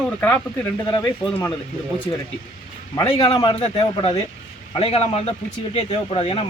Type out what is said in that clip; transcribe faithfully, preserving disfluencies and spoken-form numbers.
ஒரு கிராப்புக்கு ரெண்டு தடவை போதுமானது இந்த பூச்சி விரட்டி. மழை காலமாக இருந்தால் தேவைப்படாது. மழை காலமாக இருந்தால் பூச்சி விரட்டியே தேவைப்படாது. ஏன்னா.